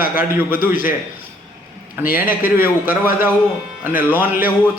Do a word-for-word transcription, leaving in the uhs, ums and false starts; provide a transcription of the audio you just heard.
ગાડીઓ બધું છે. અને એણે કર્યું એવું કરવા જવું અને લોન લેવું.